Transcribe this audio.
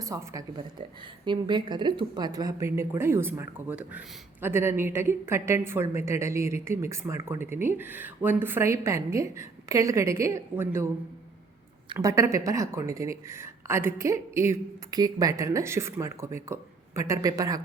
ಸಾಫ್ಟಾಗಿ ಬರುತ್ತೆ. ನಿಮ್ಗೆ ಬೇಕಾದರೆ ತುಪ್ಪ ಅಥವಾ ಬೆಣ್ಣೆ ಕೂಡ ಯೂಸ್ ಮಾಡ್ಕೋಬೋದು. ಅದನ್ನು ನೀಟಾಗಿ cut and fold ಮೆಥಡಲ್ಲಿ ಈ ರೀತಿ ಮಿಕ್ಸ್ ಮಾಡ್ಕೊಂಡಿದ್ದೀನಿ. ಒಂದು ಫ್ರೈ ಪ್ಯಾನ್ಗೆ ಕೆಳಗಡೆಗೆ ಒಂದು ಬಟರ್ ಪೇಪರ್ ಹಾಕ್ಕೊಂಡಿದ್ದೀನಿ. ಅದಕ್ಕೆ ಈ ಕೇಕ್ ಬ್ಯಾಟರ್ನ ಶಿಫ್ಟ್ ಮಾಡ್ಕೋಬೇಕು. Butter paper.